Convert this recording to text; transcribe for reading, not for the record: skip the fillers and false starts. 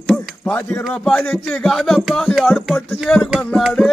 25 రూపాయలు ఇచ్చి కాదప్ప ఆడు పట్టు చేరుకున్నాడు.